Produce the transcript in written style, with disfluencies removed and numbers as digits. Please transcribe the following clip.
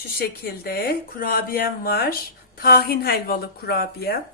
Şu şekilde kurabiyem var. Tahin helvalı kurabiye.